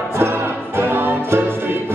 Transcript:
Times on Church Street.